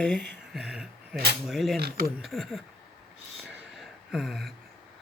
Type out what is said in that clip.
นะเล่นหวยเล่นหุ้น